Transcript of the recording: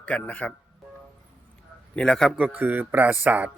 กันนะครับ นี่แหละครับก็คือปราสาท